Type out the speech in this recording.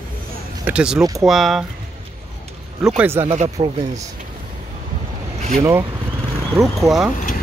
It is Rukwa. Rukwa is another province. You know, Rukwa.